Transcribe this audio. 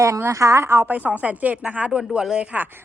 งนะคะ เอาไป 270,000นะคะ ด่วนๆเลยค่ะ